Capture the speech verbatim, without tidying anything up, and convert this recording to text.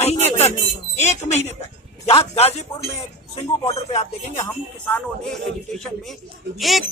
महीने तक, एक महीने तक यहाँ गाजीपुर में सिंघू बॉर्डर पे आप देखेंगे, हम किसानों ने एजिटेशन में एक।